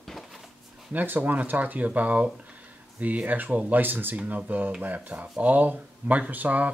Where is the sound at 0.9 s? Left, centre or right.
Right.